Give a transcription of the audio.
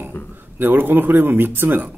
で、俺このフレーム3つ目なの。